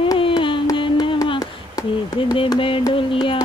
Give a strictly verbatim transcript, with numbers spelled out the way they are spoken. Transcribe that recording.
आंगनवा, भेज देबै डोलिया।